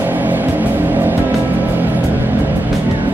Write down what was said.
(no speech)